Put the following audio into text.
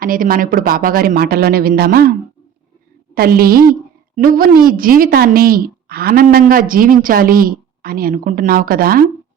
అనేది మనం ఇప్పుడు బాబాగారి మాటల్లోనే విందామా? తల్లి, నువ్వు నీ జీవితాన్ని ఆనందంగా జీవించాలి అని అనుకుంటున్నావు కదా.